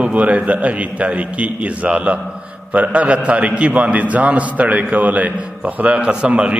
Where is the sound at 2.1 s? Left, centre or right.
Centre.